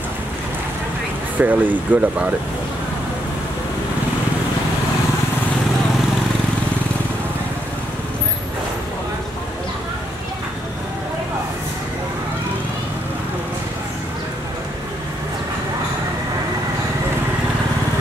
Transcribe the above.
Fairly good about it.